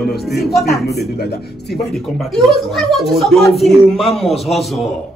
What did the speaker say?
No, Steve, It's important. Steve, no, they do like that. Steve, why they come back? Why won't you support him? Odogwu, man must hustle.